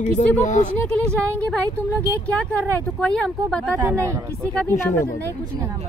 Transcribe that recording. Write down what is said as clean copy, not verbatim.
किसी को पूछने के लिए जाएंगे, भाई तुम लोग ये क्या कर रहे हैं, तो कोई हमको बताते नहीं, किसी का भी नाम नहीं, कुछ नहीं.